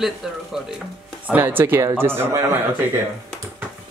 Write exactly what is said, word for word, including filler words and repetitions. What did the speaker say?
Split the recording. No, it's okay. I'll just. Never mind, never mind. Okay, okay.